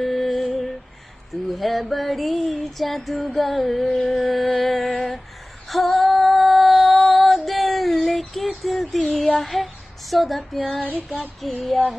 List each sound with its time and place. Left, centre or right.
0.0 s a sound: centre
1.3 s female singing: centre
3.9 s music: centre
5.7 s female singing: centre
6.0 s a sound: centre
7.0 s female singing: centre
9.4 s child singing: centre
10.8 s child singing: left
11.4 s female singing: centre